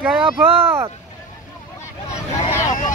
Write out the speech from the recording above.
Gaya abot.